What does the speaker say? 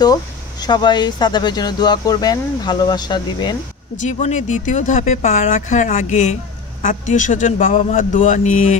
তো সবাই সাদাবের জন্য দোয়া করবেন, ভালোবাসা দিবেন। জীবনে দ্বিতীয় ধাপে পা রাখার আগে আত্মীয় স্বজন, বাবা মা দোয়া নিয়ে।